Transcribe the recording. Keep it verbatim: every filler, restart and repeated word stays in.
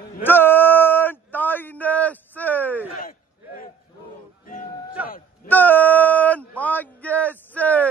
Turn डाइने से, turn बाएं से।